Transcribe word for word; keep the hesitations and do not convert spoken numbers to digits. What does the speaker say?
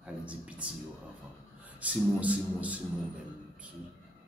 Sa vle di piti yo anvan. Simon, Simon, Simon menm.